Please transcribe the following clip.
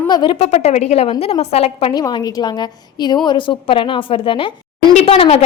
நம்ம விருப்பப்பட்ட வெடிகளை வந்து நம்ம செலக்ட் பண்ணி வாங்கிக்கலாங்க. இதுவும் ஒரு சூப்பரான ஆஃபர் தானே. கண்டிப்பாக நம்ம.